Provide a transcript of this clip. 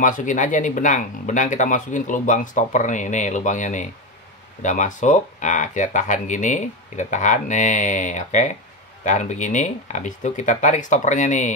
Masukin aja nih benang. Benang kita masukin ke lubang stopper nih. Nih lubangnya nih. Udah masuk. Nah, kita tahan gini, kita tahan nih, oke. Tahan begini, habis itu kita tarik stoppernya nih.